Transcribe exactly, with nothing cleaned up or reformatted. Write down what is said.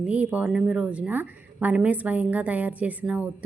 ఈ పౌర్ణమి రోజున మనమే స్వయంగా తయారు చేసిన ఒత్తులు.